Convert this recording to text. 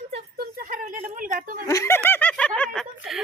तुमचं हरवलेला मुलगा तुम्हाला.